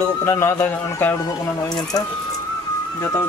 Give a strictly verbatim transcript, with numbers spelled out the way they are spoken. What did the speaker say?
ᱩᱰᱩᱠᱚᱜ ᱠᱟᱱᱟ ᱱᱚᱣᱟ ᱫᱚ ᱚᱱᱠᱟ ᱩᱰᱩᱠᱚᱜ ᱠᱟᱱᱟ, ᱱᱚᱜᱼᱚᱭ ᱧᱮᱞ ᱯᱮ ᱡᱚᱛᱚ।